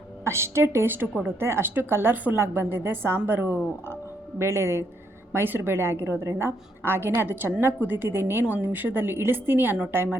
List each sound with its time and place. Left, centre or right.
0.3 s a woman's voice: right
4.4 s a woman's voice: right